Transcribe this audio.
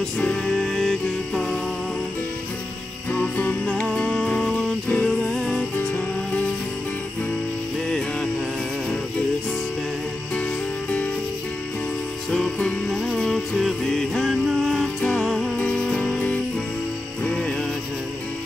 Say goodbye. Oh, from now until that time, may I have this dance. So from now till the end of time, may I have.